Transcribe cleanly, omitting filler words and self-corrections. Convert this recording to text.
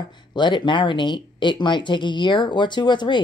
Let it marinate. It might take a year or two or three.